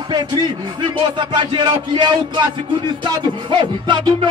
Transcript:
Pedrinho e mostra pra geral que é o clássico do estado. Oh, tá do meu.